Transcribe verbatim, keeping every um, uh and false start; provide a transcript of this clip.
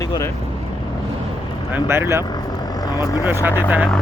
করে আমি বাইরেলাম, আমার ভিডিওর সাথে থাকেন।